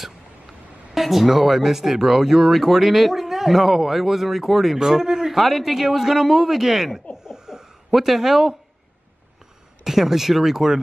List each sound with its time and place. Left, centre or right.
0.9 s speech: centre
5.3 s speech: centre
7.2 s a sound: right
7.9 s speech: centre
9.8 s speech: centre